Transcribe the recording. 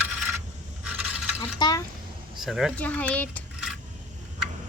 आता सगळ्यात जे आहेत.